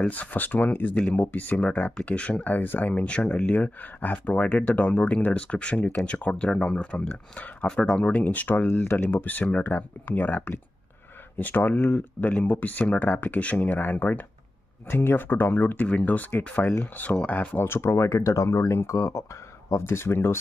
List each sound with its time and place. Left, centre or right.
0.1 s speech: left
17.7 s speech: left